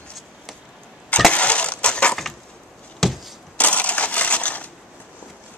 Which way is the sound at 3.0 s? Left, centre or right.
Centre.